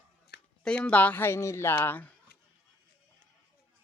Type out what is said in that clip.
Ito yung bahay nila.